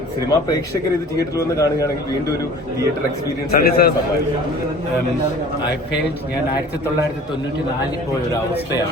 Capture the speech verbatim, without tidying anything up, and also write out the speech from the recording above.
Cinema പ്രേക്ഷകർ ഇത് തിയേറ്ററിൽ വന്ന് കാണുകയാണെങ്കിൽ വീണ്ടും ഒരു theatre experience സമ്മാനിക്കും. I felt ഞാൻ ആയിരത്തി തൊള്ളായിരത്തി തൊണ്ണൂറ്റി നാലിൽ പോയ ഒരു അവസ്ഥയാണ്.